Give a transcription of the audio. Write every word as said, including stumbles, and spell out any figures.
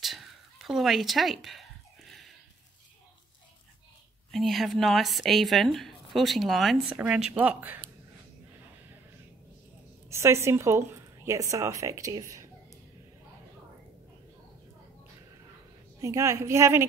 Pull away your tape and you have nice even quilting lines around your block. So simple yet so effective. There you go. If you have any